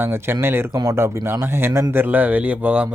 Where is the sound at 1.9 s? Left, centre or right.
Right.